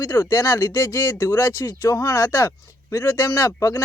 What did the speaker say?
મિત્રો, તેના લીધે જે ધ્રુવરાજસિંહ ચૌહાણ હતા મિત્રો, તેમના પગના